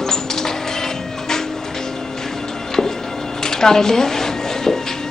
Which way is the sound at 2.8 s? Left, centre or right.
Centre.